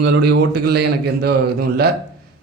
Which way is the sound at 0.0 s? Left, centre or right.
Right.